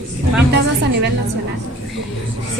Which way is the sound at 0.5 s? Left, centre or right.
Right.